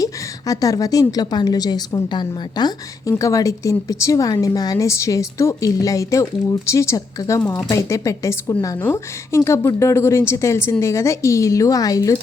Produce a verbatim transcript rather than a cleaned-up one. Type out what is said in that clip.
ఆ తర్వాత ఇంట్లో పనులు చేసుకుంటా అనమాట. ఇంకా వాడికి తినిపించి వాడిని మేనేజ్ చేస్తూ ఇల్లు అయితే ఊడ్చి చక్కగా మాప్ అయితే పెట్టేసుకున్నాను. ఇంకా బుడ్డోడు గురించి తెలిసిందే కదా, ఈ ఇల్లు ఆ ఇల్లు.